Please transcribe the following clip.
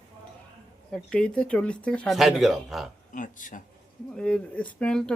এক কেজিতে 40 থেকে 60 60 গ্রাম, হ্যাঁ। আচ্ছা। এর স্মেলটা।